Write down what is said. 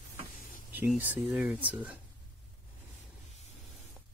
As you can see there, it's a